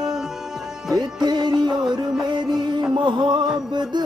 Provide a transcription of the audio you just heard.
ये तेरी और मेरी मोहब्बत।